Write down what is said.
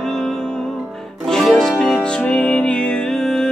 Just between you.